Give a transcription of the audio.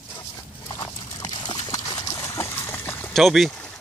Toby.